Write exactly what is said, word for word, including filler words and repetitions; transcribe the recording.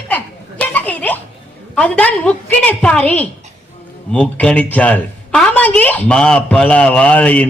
என்னங்க இது? அதுதான் முக்கின சாரி. முக்கணிச்சாறு. ஆமாங்க. மா, பலா, வாழையின்.